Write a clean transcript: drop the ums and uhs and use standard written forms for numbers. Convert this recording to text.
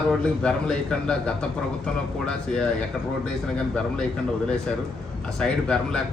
రోడ్లకి బెరమలు వేయకుండా గత ప్రభుత్వంలో కూడా ఎక్కడ రోడ్డు వేసినా కానీ బెరమలు వేయకుండా వదిలేశారు. ఆ సైడ్ బెరమ.